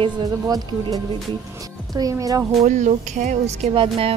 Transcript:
तो बहुत क्यूट लग रही थी। तो ये मेरा होल लुक है। उसके बाद मैं